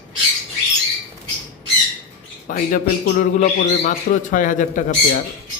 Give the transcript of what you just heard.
Pineapple কোনোরগুলো পড়বে মাত্র 6000 টাকা পেয়ার।